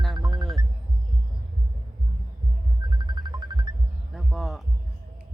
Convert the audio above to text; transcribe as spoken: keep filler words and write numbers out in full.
หน้ามืด แล้วก็